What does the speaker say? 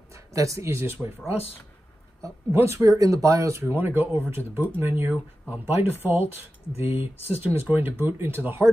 That's the easiest way for us. Once we are in the BIOS, we want to go over to the boot menu. By default, the system is going to boot into the hard